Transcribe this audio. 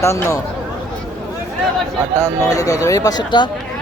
58, 58 হলে দেওয়া যাবে। এই পাশেরটা?